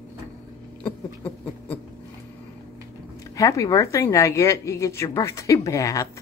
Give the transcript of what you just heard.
Happy birthday, Nugget. You get your birthday bath.